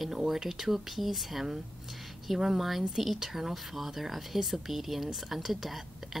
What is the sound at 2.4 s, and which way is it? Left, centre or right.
Speech, centre.